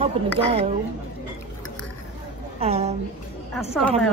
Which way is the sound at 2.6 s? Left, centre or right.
Centre.